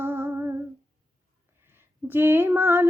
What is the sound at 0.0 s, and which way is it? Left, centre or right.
Humming, right.